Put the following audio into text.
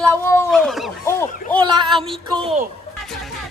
ลาโวโอ Hola amigo.